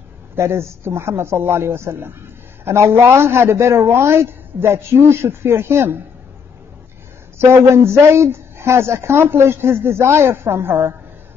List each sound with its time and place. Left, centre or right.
0.4 s a woman's voice: right
7.3 s a woman's voice: right